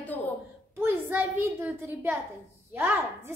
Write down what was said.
Пусть завидуют ребята, я.